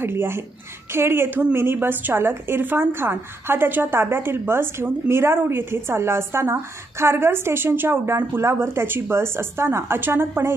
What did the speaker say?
घडली आहे. खेड येथून मिनी बस चालक इरफान खान हा त्याच्या ताब्यातील बस घेऊन मीरा रोड येथे चालला असताना खारघर स्टेशनच्या उड्डाण पुलावर त्याची बस असताना अचानकपणे.